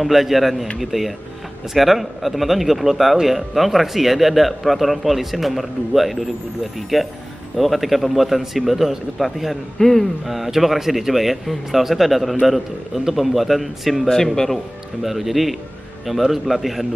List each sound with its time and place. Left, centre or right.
0.0 s a man's voice: centre
9.8 s a man's voice: centre
10.2 s a man's voice: centre
14.0 s a man's voice: centre
15.0 s a man's voice: centre